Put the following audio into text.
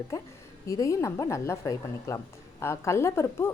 இதையும் நம்ம நல்லா ஃப்ரை பண்ணிக்கலாம். கடலப்பருப்பு.